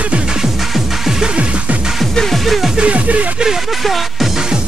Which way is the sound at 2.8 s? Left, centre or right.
Right.